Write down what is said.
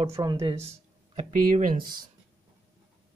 From this appearance.